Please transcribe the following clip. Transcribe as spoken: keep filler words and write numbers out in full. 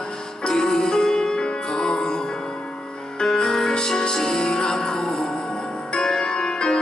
뜨거움 식지 않고.